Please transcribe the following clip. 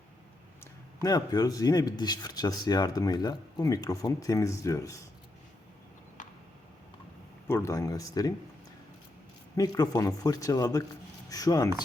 Ne yapıyoruz? Yine bir diş fırçası yardımıyla bu mikrofonu temizliyoruz. Buradan göstereyim. Mikrofonu fırçaladık. Şu an